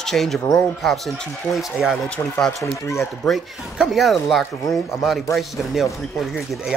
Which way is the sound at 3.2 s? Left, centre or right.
Centre.